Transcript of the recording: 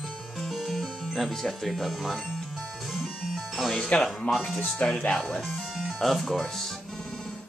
Nope, he's got 3 Pokemon. Oh, he's got a Muk to start it out with. Of course.